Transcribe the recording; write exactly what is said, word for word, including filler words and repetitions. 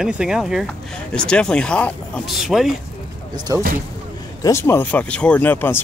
Anything out here. It's definitely hot. I'm sweaty. It's toasty. This motherfucker's hoarding up on some.